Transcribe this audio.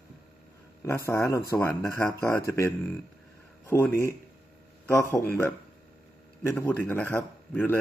ลาฟ้าหล่นสวรรค์นะครับ ก็จะเป็น คู่นี้ ก็คงแบบ ไม่ต้องพูดถึงกันแล้วครับมิลเล